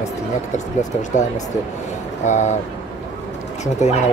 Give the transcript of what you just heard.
Некоторый всплеск рождаемости почему-то именно.